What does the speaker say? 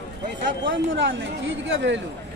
पैसा कोई मुराद नहीं, चीज के वैल्यू।